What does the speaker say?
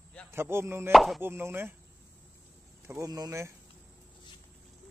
Thap um nong ne, thap um nong ne. Thap um nong ne.